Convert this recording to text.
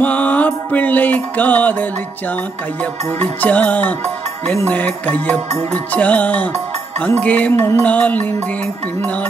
மாப்பிள்ளை காதலிச்சான் கைய பிடிச்சான், என்ன கைய பிடிச்சான், அங்கே முன்னால் நின்றேன் பின்னால்.